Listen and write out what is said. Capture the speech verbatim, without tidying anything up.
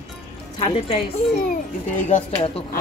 ছাদেটা এসছে। কিন্তু এই গাছটা এত।